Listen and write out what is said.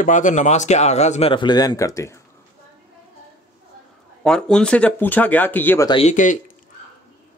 बाद और नमाज के आगाज़ में रफ़ करते। और उनसे जब पूछा गया कि ये बताइए कि।